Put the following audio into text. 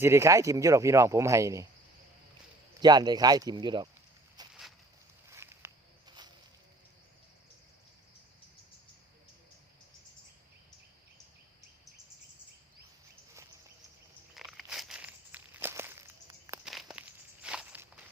สิได้ขายถิ่มอยู่ดอกพี่น้องผมให้นี่ ย่านได้ขายถิ่มอยู่ดอก